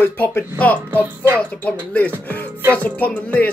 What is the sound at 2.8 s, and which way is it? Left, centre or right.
Speech, centre.